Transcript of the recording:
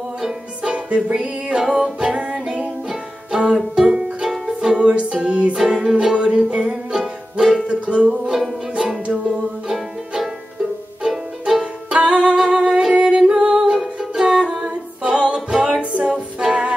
The reopening our book for season wouldn't end with the closing door. I didn't know that I'd fall apart so fast.